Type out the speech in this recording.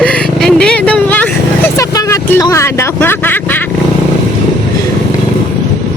Hindi, doon ba? Sa pangatlo nga daw.